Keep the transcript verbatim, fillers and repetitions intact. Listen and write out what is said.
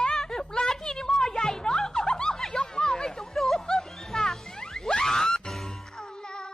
ร้านที่นี่หม้อใหญ่เนาะ ยกหม้อให้จุ๋มดูค่ะ